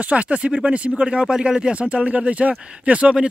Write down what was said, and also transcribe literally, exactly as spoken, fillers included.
स्वास्थ्य शिविर पनि सिमीकोट गाउँपालिकाले त्यहाँ सञ्चालन गर्दैछ, त्यसमा पनि।